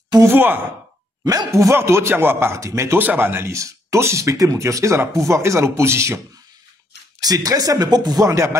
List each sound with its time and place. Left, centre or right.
0.2 s speech: right
1.2 s speech: right
1.5 s speech: right
3.0 s speech: right
7.2 s speech: right